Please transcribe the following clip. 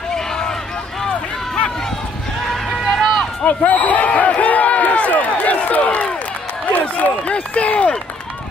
Oh, pass it, pass it. Yes, sir. Yes, sir. Yes, sir. Yes, sir.